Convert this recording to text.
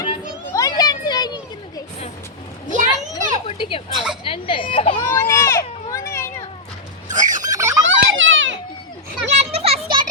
ഒരു ചാൻസ് കഴിഞ്ഞിരിക്കുന്നു guys. രണ്ട്. പൊട്ടിക്കും. രണ്ട്. മൂന്ന്. മൂന്ന് കഴിഞ്ഞു. മൂന്ന്. ഇനി അടുത്ത ഫസ്റ്റ്.